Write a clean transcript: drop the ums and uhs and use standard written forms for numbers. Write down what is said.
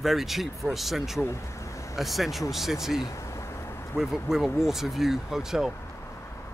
Very cheap for a central city with a water view hotel.